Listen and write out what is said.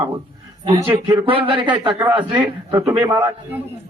आहोत. तुमची किरकोळ जरी काही तक्रार असली तर तुम्ही मला.